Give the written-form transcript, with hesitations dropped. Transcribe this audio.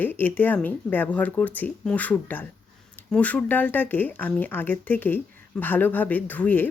এতে আমি ব্যবহার করছি মুসুর ডাল। মুসুর ডালটাকে আমি আগের থেকেই ভালোভাবে ধুয়ে।